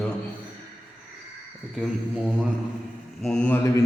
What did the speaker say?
മൂന്ന് 4.